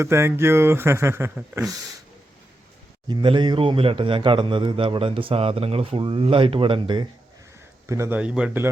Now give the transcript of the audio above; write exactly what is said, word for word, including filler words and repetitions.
Thank you. ഇന്നലെ ഈ റൂമിലാട്ടോ ഞാൻ കടന്നത്. ഇത് അവിടെ എന്റെ സാധനങ്ങൾ ഫുള്ളായിട്ട് ഇവിടെ ഉണ്ട്. പിന്നെ ദാ ഈ ബെഡിലാണ്.